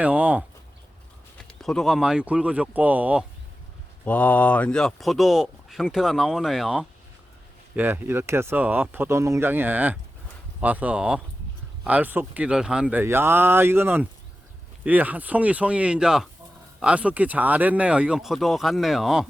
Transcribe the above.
포도가 많이 굵어졌고, 와, 이제 포도 형태가 나오네요. 예, 이렇게 해서 포도 농장에 와서 알속기를 하는데, 야, 이거는 이 송이 이제 알속기 잘했네요. 이건 포도 같네요.